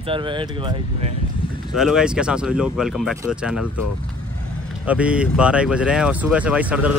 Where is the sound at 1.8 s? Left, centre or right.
Centre.